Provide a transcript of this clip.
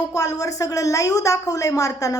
कॉलवर सगळं लाईव्ह दाखवलंय मारताना.